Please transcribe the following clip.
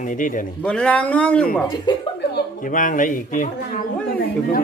นี่ดิเดี๋ยวนี้ บนล่างน้องยังบอก สิว่างอะไรอีกที่ คือ